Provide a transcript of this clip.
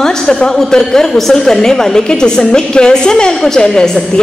5 दफा उतरकर गुस्ल करने वाले के जिस्म में कैसे मैल कुचैल रह सकती है?